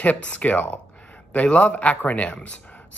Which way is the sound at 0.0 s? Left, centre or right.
Left.